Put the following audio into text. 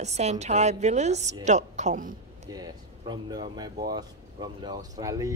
Santaivillas.com. Yes, from my boss from the Australia.